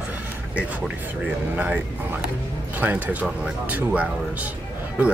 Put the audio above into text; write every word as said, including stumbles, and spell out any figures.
eight forty-three at night. My plane takes off in like two hours. Really,